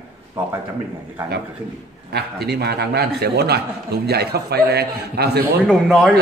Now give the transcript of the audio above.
ต่อไปจะไม่มีเหตุการณ์นี้เกิดขึ้นอีก อ่ะทีนี้มาทางด้านเสี่ยโบ๊ทหน่อยหนุ่มใหญ่ครับไฟแรงอ่ะเสี่ยโบ๊ท มีหนุ่มน้อยอยู่